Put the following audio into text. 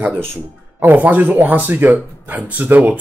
他的书啊，我发现说哇，他是一个很值得我。